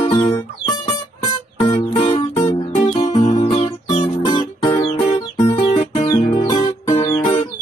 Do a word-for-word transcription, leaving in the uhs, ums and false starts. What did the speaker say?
(no speech)